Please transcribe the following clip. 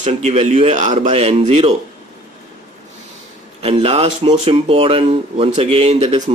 की value है R by N0. And last most important, once again, that is.